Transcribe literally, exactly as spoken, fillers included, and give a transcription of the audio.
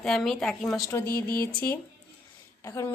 আমি টাকি মাছটা দিয়ে দিয়েছি। এখন।